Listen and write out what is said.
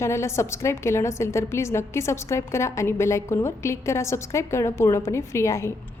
चॅनलला सबस्क्राईब केलं नसेल तर प्लीज नक्की सबस्क्राईब करा आणि बेल आयकॉनवर क्लिक करा. सबस्क्राईब करणं पूर्णपणे फ्री आहे.